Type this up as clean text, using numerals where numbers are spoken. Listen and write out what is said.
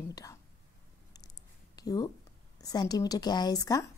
Cube centimetre क्या है इसका?